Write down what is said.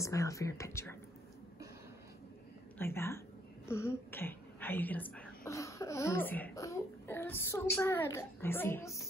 Smile for your picture. Like that? Mm-hmm. Okay, how are you gonna smile? Let me see it. It's so bad. Let me see.